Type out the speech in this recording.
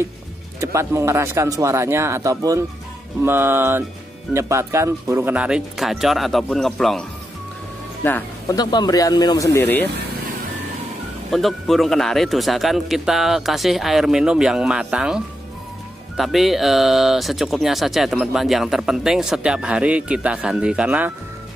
Cepat mengeraskan suaranya ataupun menyebabkan burung kenari gacor ataupun ngeplong. Nah, untuk pemberian minum sendiri, untuk burung kenari diusahakan kita kasih air minum yang matang, tapi secukupnya saja teman-teman. Yang terpenting setiap hari kita ganti, karena